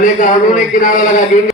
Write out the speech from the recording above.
का उन्होंने किनारा लगा।